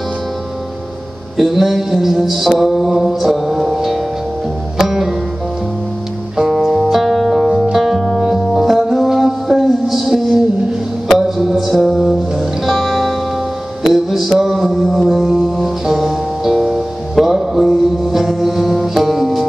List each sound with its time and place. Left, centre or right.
1.3 s a man's voice: centre
2.6 s music: centre
6.3 s music: centre
14.4 s mantra: centre
14.9 s music: centre
15.6 s music: centre